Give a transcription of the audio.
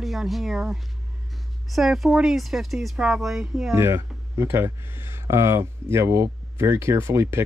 On here. So 40s, 50s probably. Yeah. Yeah. Okay. Yeah, we'll very carefully pick.